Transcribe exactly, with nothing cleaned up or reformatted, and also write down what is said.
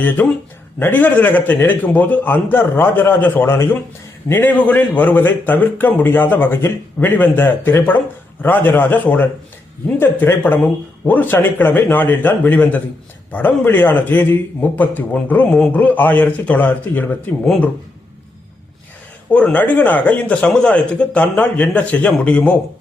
நடிகர் திலகத்தை நினைக்கும் போது அந்த ராஜராஜ சோழனையும் நினைவுகளில் வருவதை தவிர்க்க முடியாத வகையில் வெளிவந்த திரைப்படம் ராஜராஜ சோழன். இந்த திரைப்படமும் ஒரு சனிக்கிழமை நாளில்தான் வெளிவந்தது. படம் வெளியான தேதி முப்பத்தி ஒன்று மூன்று ஆயிரத்தி தொள்ளாயிரத்தி எழுபத்தி மூன்று. ஒரு நடிகனாக இந்த சமுதாயத்துக்கு தன்னால் என்ன செய்ய முடியுமோ?